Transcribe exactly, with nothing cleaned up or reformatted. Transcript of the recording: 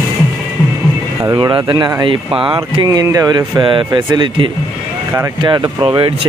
അതുകൂടാതെ തന്നെ ഈ പാർക്കിങ്ങിന്റെ ഒരു ഫെസിലിറ്റി കറക്റ്റായിട്ട് പ്രൊവൈഡ്.